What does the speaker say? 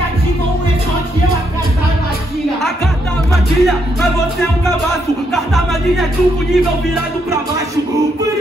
Ativa um resorte, eu a carta armadilha. A carta armadilha, mas você é um cabaço. Carta armadilha é truco, nível virado pra baixo. Por